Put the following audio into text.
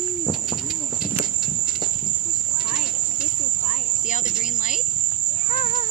Quiet. Be so quiet. See all the green lights? Yeah.